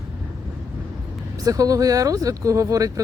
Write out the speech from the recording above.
Психологія розвитку говорить про